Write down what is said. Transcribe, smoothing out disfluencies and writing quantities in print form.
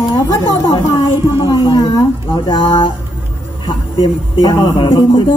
วขั้นตอนต่อไปทำอะไรคะ เราจะ เตรียม เตรียมเบอร์เกอร์